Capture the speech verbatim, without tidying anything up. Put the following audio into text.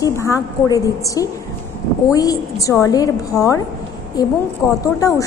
ভাগ করে দিচ্ছি ওই জলের ভর এবং কতটা।